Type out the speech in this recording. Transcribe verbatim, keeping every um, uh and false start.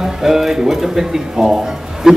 เอยหรือว่าจะเป็นสิ่งของหรือ